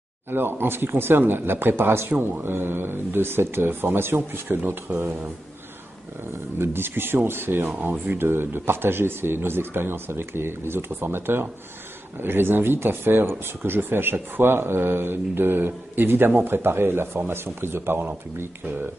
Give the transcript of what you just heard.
Alors, en ce qui concerne la préparation de cette formation, puisque notre discussion, c'est en vue de partager nos expériences avec les autres formateurs, je les invite à faire ce que je fais à chaque fois, de évidemment préparer la formation prise de parole en public.